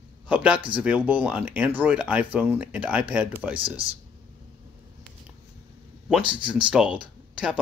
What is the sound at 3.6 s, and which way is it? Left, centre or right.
Speech, right.